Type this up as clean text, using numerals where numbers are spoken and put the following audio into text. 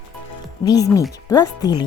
Візьміть пластилін.